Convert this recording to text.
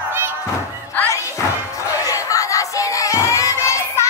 あり話。